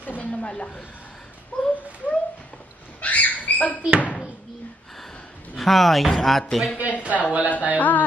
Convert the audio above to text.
Sabihin lumalaki. Pag pink baby. Hi, ate. Wait, wala tayong.